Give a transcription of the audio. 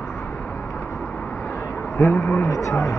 Every time.